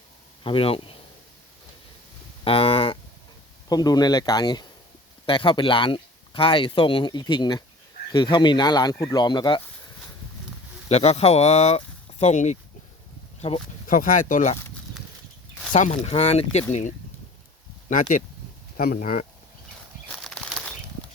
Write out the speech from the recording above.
ครับพี่น้อง ผมดูในรายการไง แต่เข้าเป็นร้านค่ายส่งอีกทิ้งนะ คือเขามีหน้าร้านขุดล้อมแล้วก็ เข้าส่งอีก เข้าค่ายต้นละ3,500ใน7 นิ้ว หน้า7 3,500